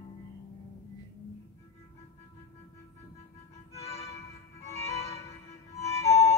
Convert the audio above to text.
(no speech)